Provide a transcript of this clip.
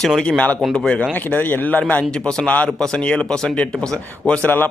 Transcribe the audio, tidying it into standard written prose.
வரைக்கும் மேலே கொண்டு போயிருக்காங்க. கிட்டத்தட்ட எல்லாருமே 5%, 6%, 7%, 8%, ஒரு சிலர்லாம்.